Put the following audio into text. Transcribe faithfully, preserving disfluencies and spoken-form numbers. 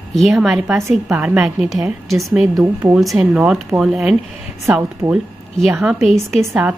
ये हमारे पास एक बार मैग्नेट है जिसमें दो पोल्स हैं, north pole and south pole. यहाँ पे इसके साथ।